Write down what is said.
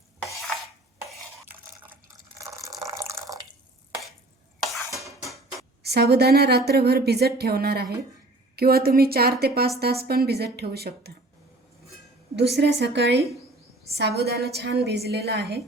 साबुदाणा रात्रभर भिजत ठेवणार आहे किंवा तुम्ही 4 ते 5 तास पण भिजत ठेवू शकता. दुसऱ्या सकाळी साबुदाणा छान भिजलेला आहे.